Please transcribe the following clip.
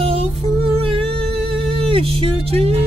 Praise you, Jesus.